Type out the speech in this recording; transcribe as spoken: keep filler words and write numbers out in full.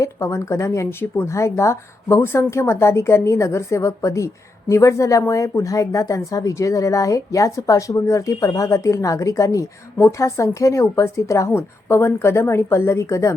पवन कदम यांची पुन्हा एकदा बहुसंख्य मताधिक्यांनी नगरसेवकपदी निवड झाल्यामुळे पुन्हा एकदा त्यांचा विजय झालेला आहे. याच पार्श्वभूमीवरती प्रभागातील नागरिकांनी मोठ्या संख्येने उपस्थित राहून पवन कदम आणि पल्लवी कदम.